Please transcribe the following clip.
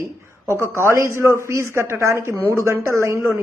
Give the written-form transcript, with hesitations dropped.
ఒక కాలేజీలో ఫీజు కట్టడానికి 3 గంటల లైన్లో.